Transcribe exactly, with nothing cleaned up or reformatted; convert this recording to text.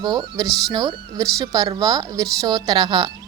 விர்ஷ்ணுர் விர்ஷுபர்வா விர்ஷோத்தரஹ.